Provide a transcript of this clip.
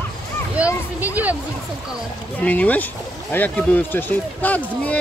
Ja już zmieniłem z kolor. Zmieniłeś? A jakie były wcześniej? Tak, zmieniłem.